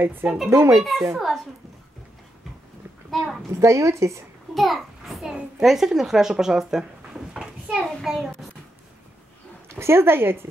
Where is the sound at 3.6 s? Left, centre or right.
Right.